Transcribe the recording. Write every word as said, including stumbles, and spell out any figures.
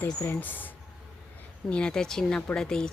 Friends. నేనైతే చిన్నప్పుడు అయితే ఈ.